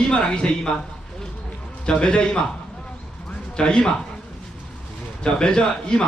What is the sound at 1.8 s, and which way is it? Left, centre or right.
Speech, left.